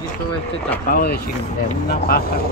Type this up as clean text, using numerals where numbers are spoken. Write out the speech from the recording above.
Todo este tapado de una paja.